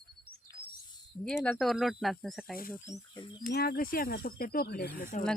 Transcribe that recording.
गेला तर लोटणार सकाळी लोटून. मी अगं शेंगा तो त्या टोपल्यातलं.